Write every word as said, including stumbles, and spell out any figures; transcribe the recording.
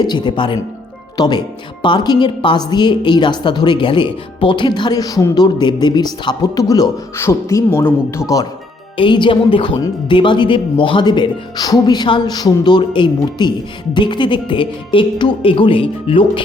যেতে পারেন। তবে পার্কিংয়ের পাশ দিয়ে এই রাস্তা ধরে গেলে পথের ধারে সুন্দর দেবদেবীর স্থাপত্যগুলো সত্যি মনোমুগ্ধকর। এই যেমন দেখুন, দেবাদিদেব মহাদেবের সুবিশাল সুন্দর এই মূর্তি। দেখতে দেখতে একটু এগোলেই লক্ষ্মী।